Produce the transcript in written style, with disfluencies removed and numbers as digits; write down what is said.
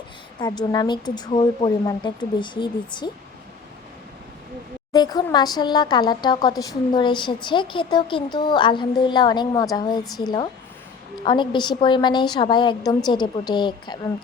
তার জন্য আমি একটু ঝোল পরিমাণটা একটু বেশিই দিচ্ছি। দেখুন মাশাআল্লাহ কালারটাও কত সুন্দর এসেছে, খেতেও কিন্তু আলহামদুলিল্লাহ অনেক মজা হয়েছিল। অনেক বেশি পরিমাণে সবাই একদম চেটেপুটে।